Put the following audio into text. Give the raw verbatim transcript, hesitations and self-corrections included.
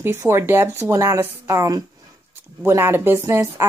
Before Deb's went out of um went out of business.